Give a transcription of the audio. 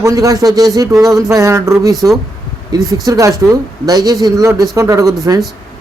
పుంజు కాస్ట్ వచ్చేసి 2500 రూపీస్. ఇది ఫిక్స్డ్ కాస్ట్. దయచేసి ఇందులో డిస్కౌంట్ అడగొద్దు ఫ్రెండ్స్.